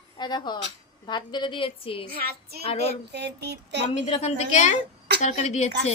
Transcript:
এই দেখো ভাত বেড়ে দিয়েছি, আর ওর মাম্মিদের ওখান থেকে তরকারি দিয়েছে।